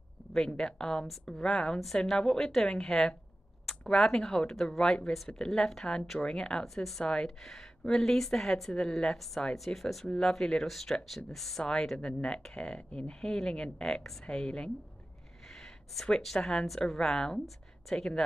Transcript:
Bring the arms round. So now what we're doing here, grabbing hold of the right wrist with the left hand, drawing it out to the side, release the head to the left side. So you feel this lovely little stretch in the side of the neck here. Inhaling and exhaling. Switch the hands around, taking the